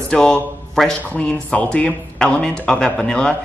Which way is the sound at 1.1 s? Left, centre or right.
Left.